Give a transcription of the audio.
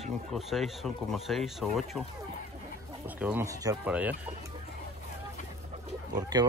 5, 6, son como 6 o 8 los que vamos a echar para allá. ¿Por qué?